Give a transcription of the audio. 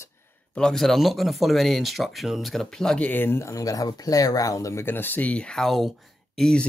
But like I said, I'm not going to follow any instructions. I'm just going to plug it in and I'm going to have a play around, and we're going to see how easy